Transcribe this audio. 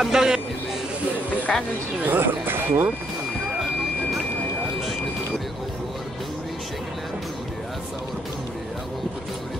응?